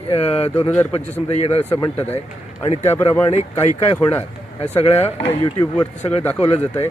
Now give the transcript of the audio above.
2025मध्ये येणार असं म्हणतात आहे आणि त्याप्रमाणे काय काय होणार ह्या सगळ्या यूट्यूबवरती सगळं दाखवलं जात आहे.